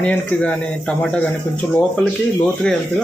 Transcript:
ఆనియన్కి కానీ టమాటా కానీ కొంచెం లోపలికి లోతుగా వెళ్తుంది.